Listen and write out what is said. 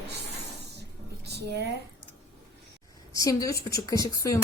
2. Şimdi 3,5 kaşık suyumu